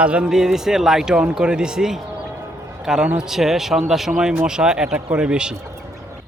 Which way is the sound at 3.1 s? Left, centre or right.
Centre.